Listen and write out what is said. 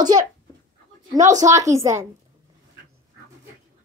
No Takis then.